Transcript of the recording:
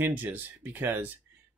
Hinges, because